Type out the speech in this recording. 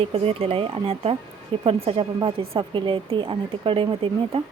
एकच घेतलेला आहे. आणि आता हे फणसाची आपण भाजी साफ केली आहे ती आणि ते कढईमध्ये मी आता.